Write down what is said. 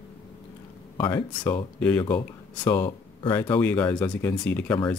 Alright, so there you go. So right away guys, as you can see, the camera is